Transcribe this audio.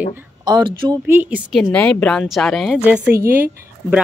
और जो भी इसके नए ब्रांच आ रहे हैं, जैसे ये।